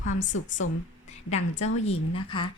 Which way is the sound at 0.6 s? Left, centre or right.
Left.